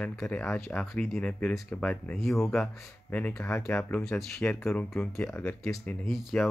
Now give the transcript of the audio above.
करें। आज आखिरी दिन है, फिर इसके बाद नहीं होगा। मैंने कहा कि आप लोगों के साथ शेयर करूं क्योंकि अगर किसने नहीं किया।